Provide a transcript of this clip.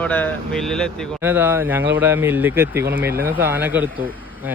ഇവിടെ മില്ലിലെത്തിക്കണം. ഞങ്ങളിവിടെ മില്ലിലേക്ക് എത്തിക്കണം. മില്ലിൽ നിന്ന് സാധനമൊക്കെ എടുത്തു.